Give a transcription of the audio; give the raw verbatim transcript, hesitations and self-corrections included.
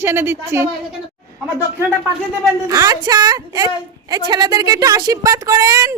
এনে দিচ্ছি। আমার দক্ষিণাটা পাঠিয়ে দেবেন দিদি। আচ্ছা, এই- এই ছেলেদেরকে একটু আশীর্বাদ করেন।